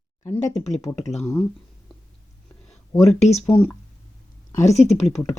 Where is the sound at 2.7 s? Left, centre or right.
Centre.